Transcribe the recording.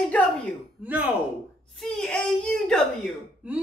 No. C-A-U-W.